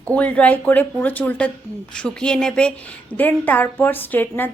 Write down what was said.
কুল dry করে পুরো চুলটা শুকিয়ে নেবে। দেন তারপর স্ট্রেটনার।